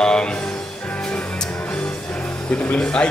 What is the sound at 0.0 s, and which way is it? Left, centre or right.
Music, centre.